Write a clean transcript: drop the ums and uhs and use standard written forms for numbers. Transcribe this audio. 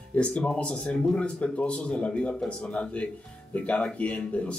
Es que vamos a ser muy respetuosos de la vida personal de cada quien, de los